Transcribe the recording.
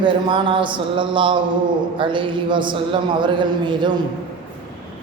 பெருமானார் ஸல்லல்லாஹு அலைஹி வஸல்லம் அவர்கள் மீதும்.